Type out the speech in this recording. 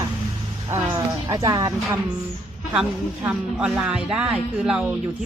อาจารย์ทำออนไลน์ได้คือเราอยู่ที่